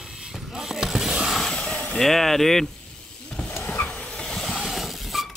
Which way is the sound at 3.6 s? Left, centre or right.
Left.